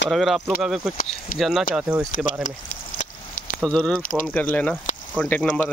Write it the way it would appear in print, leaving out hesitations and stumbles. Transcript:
और अगर आप लोग अगर कुछ जानना चाहते हो इसके बारे में तो ज़रूर फ़ोन कर लेना, कॉन्टैक्ट नंबर।